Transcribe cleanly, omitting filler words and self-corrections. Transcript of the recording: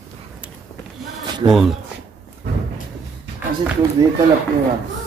Bo'ldi. Mana shu yerda o'zida ertalab beramiz.